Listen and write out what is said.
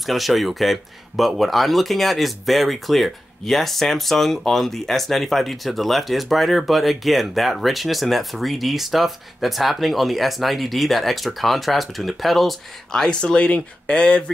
Gonna show you, okay? But what I'm looking at is very clear. Yes, Samsung on the S95D to the left is brighter, but again, that richness and that 3D stuff that's happening on the S90D, that extra contrast between the petals, isolating every